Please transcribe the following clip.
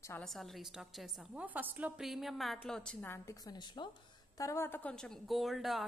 చాలాసార్లు రీస్టాక్ చేసాము. ఫస్ట్లో ప్రీమియం మ్యాట్లో వచ్చింది యాంటిక్ ఫినిష్లో, తర్వాత కొంచెం గోల్డ్.